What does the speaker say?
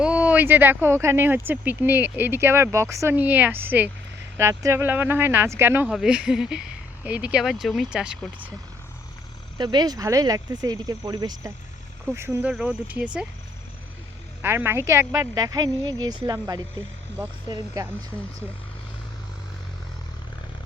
ওই যে দেখো ওখানে হচ্ছে পিকনিক, এইদিকে আবার বক্সও নিয়ে আসছে, রাত্রেবেলা মনে হয় নাচ গানও হবে। এইদিকে আবার জমি চাষ করছে। তো বেশ ভালোই লাগতেছে এইদিকে পরিবেশটা, খুব সুন্দর রোদ উঠিয়েছে। আর মাহিকে একবার দেখাই নিয়ে গিয়েছিলাম বাড়িতে, বক্সের গান শুনছিল।